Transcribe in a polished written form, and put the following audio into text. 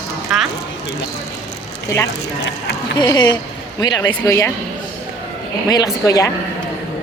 Ha? Hilak? Muhilak na si Kuya? Muhilak si Kuya?